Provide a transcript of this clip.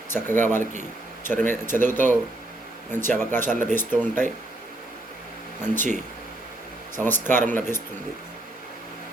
చక్కగా వాళ్ళకి చదువుతో మంచి అవకాశాలు లభిస్తూ ఉంటాయి, మంచి సంస్కారం లభిస్తుంది.